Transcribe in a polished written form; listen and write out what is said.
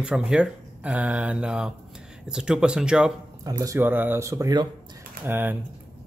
From here, and it's a two-person job unless you are a superhero. And